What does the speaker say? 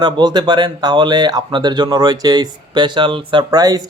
বলতে পারেন তাহলে আপনাদের জন্য রয়েছে স্পেশাল সারপ্রাইজ।